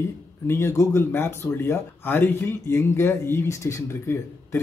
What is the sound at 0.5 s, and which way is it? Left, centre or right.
Speech, left.